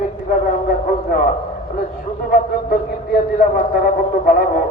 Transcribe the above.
ব্যক্তিভাবে আমরা খোঁজ নেওয়া, তাহলে শুধুমাত্র তরকিব দিয়ে দিলাম আর তারা বললো বাড়াবো।